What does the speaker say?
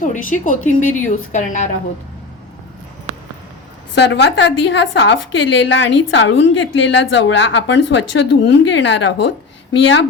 थोडीशी कोथिंबीर यूज करणार आहोत. सर्वात आधी हा साफ केलेला आणि चाळून घेतलेला जवळा आपण स्वच्छ धुवून घेणार आहोत. मी या